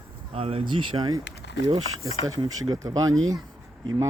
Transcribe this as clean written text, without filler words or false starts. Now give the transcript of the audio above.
Ale dzisiaj już jesteśmy przygotowani i mamy.